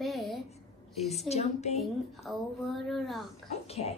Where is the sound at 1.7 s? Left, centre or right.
Centre.